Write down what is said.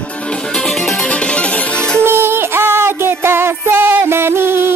見上げた空に。